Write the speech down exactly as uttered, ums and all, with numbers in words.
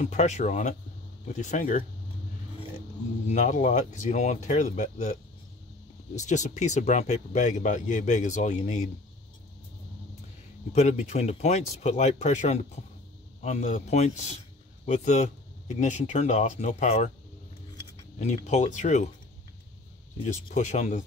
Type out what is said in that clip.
Pressure on it with your finger. Not a lot, because you don't want to tear the that. It's just a piece of brown paper bag about yay big is all you need. You put it between the points, put light pressure on the, on the points with the ignition turned off, no power, and you pull it through. You just push on the